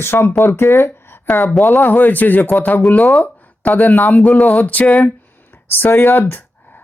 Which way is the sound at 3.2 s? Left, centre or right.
Left.